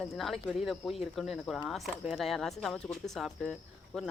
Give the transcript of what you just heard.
5 நாளைக்கு வெளியில் போய் இருக்கணும்னு எனக்கு ஒரு ஆசை. வேறு யாராச்சும் சமைச்சு கொடுத்து சாப்பிட்டு ஒரு.